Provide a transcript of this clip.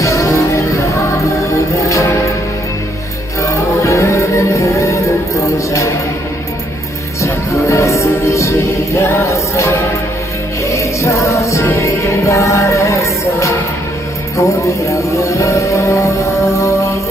눈을 감으면 떠오르는 그 눈동자 자꾸 가슴이 시려서 잊혀지길 바랬어. 꿈이라면.